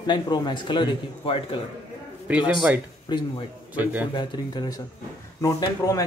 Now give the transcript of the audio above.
9 Pro Max colour देखिए, white colour, prism white, prism white, बिल्कुल बेहतरीन colour sir. Note 9 Pro Max।